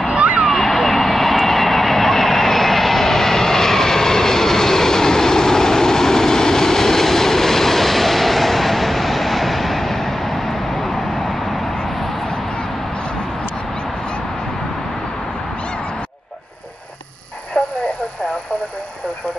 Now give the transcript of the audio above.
Charlie Hotel, follow green social.